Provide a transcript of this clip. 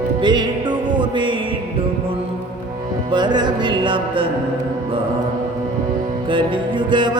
வேண்டுவோர் வேண்டும் முன் வரமெல்லாம் தருவான் கலியுக.